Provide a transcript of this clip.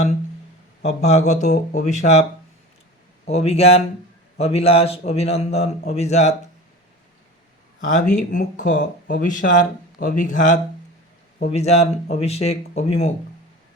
অভ্যাগত, অভিশাপ, অভিজ্ঞান, অভিলাষ, অভিনন্দন, অভিজাত, আভিমুখ্য, অভিসার, অভিঘাত, অভিযান, অভিষেক, অভিমুখ।